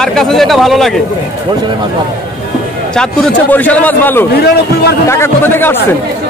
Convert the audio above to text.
কাছে যেটা ভালো লাগে? চাঁদপুর হচ্ছে বরিশাল মাছ ভালো। কাকা কোথা থেকে আসছেন?